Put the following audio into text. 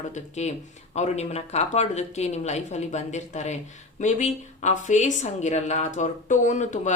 ಮಾಡೋದಕ್ಕೆ, ಅವರು ನಿಮ್ಮನ್ನ ಕಾಪಾಡೋದಕ್ಕೆ ನಿಮ್ಮ ಲೈಫಲ್ಲಿ ಬಂದಿರ್ತಾರೆ. ಮೇ ಬಿ ಆ ಫೇಸ್ ಹಂಗಿರಲ್ಲ ಅಥವಾ ಅವ್ರ ಟೋನು ತುಂಬ.